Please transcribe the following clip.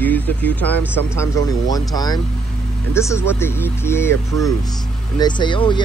Used a few times, sometimes only one time. And this is what the EPA approves. And they say, oh yeah,